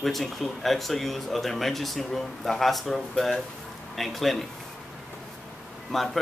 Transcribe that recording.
Which include extra use of the emergency room, the hospital bed, and clinic. My